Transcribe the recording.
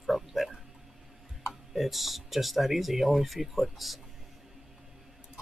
From there. It's just that easy, only a few clicks.